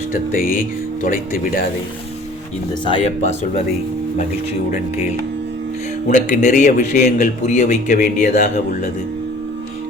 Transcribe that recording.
அதிர்ஷ்டத்தை தொலைத்து விடாதே. இந்த சாயப்பா சொல்வதை மகிழ்ச்சியுடன் கேள். உனக்கு நிறைய விஷயங்கள் புரிய வைக்க வேண்டியதாக உள்ளது.